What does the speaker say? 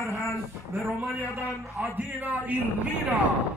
Erhel ve Romanya'dan Adina Irina.